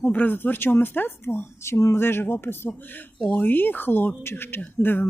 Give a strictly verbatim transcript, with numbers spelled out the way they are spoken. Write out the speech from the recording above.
Образотворчого мистецтва чи музей живопису. Ой, хлопчик ще. Дивимося.